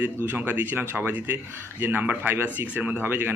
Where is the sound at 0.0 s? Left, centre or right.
Right.